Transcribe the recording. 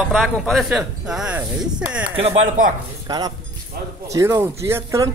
Pra comparecer. Ah, isso é. Aqui no Bar do Paco. O cara tira um dia tranquilo.